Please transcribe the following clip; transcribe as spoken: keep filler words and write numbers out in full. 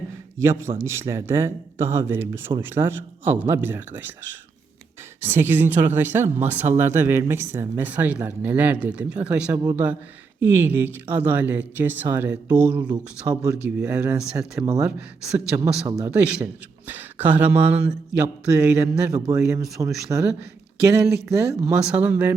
Yapılan işlerde daha verimli sonuçlar alınabilir arkadaşlar. sekizinci soru arkadaşlar, masallarda verilmek istenen mesajlar nelerdir demiş. Arkadaşlar burada iyilik, adalet, cesaret, doğruluk, sabır gibi evrensel temalar sıkça masallarda işlenir. Kahramanın yaptığı eylemler ve bu eylemin sonuçları genellikle masalın vermek